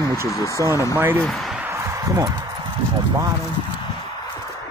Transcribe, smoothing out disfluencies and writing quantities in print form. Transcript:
Which is the son of Mighty. Come on. On bottom.